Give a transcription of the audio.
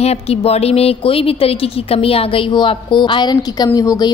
आपकी बॉडी में कोई भी तरीके की कमी आ गई हो, आपको आयरन की कमी हो गई।